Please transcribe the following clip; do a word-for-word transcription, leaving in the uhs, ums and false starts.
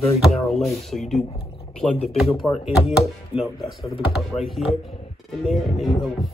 Very narrow legs, so you do plug the bigger part in here. No, that's not the big part right here in there, and then you have a